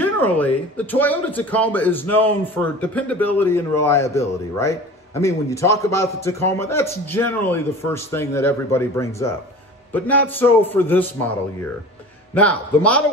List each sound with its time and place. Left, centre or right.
0.0 s speech: centre
12.4 s a man's voice: centre